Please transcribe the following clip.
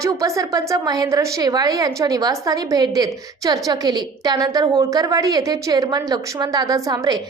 उपसरपंच महेंद्र शेवाळे यांच्या निवासस्थानी भेट देत चर्चा केली. त्यानंतर होळकरवाडी येथे चेअरमन लक्ष्मणदादा झांबरे.